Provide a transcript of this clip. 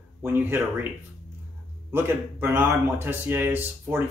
When you hit a reef. Look at Bernard Moitessier's 40